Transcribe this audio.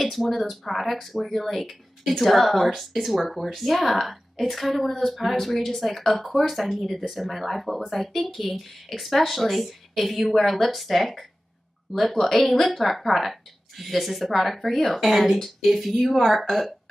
It's one of those products where you're like, It's a workhorse. It's a workhorse. Yeah. It's kind of one of those products where you're just like, of course I needed this in my life. What was I thinking? Especially if you wear lipstick, lip gloss, any lip product. This is the product for you. And if you are